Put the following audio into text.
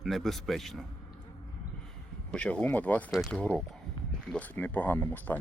Небезпечно. Хоча гума 23-го року. В досить непоганому стані.